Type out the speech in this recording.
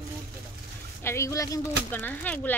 আর এগুলা কিন্তু উঠবে না, হ্যাঁ, এগুলো।